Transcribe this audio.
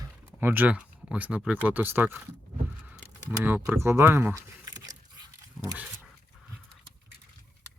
Отже, ось, наприклад, ось так ми його прикладаємо. Ось.